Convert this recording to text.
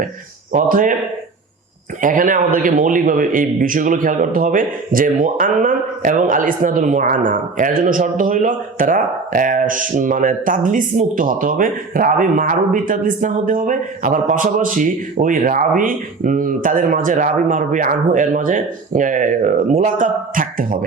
অতএব এখানে আমাদেরকে মৌলিকভাবে এই বিষয়গুলো খেয়াল করতে হবে যে মুআন্নান এবং আল ইসনাদুল মুআন্নান, এর জন্য শর্ত হইল তারা মানে তাদলিস মুক্ত হতে হবে, রাবি মারুবি তাদলিস না হতে হবে। আবার পাশাপাশি ওই রাবি তাদের মাঝে রাবি মারবি আনহু এর মাঝে মুলাকাত থাকতে হবে।